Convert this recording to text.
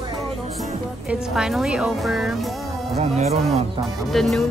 It's finally over. The new